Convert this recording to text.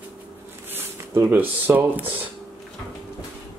A little bit of salt.